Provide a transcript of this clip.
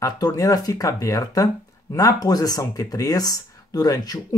A torneira fica aberta na posição Q3 durante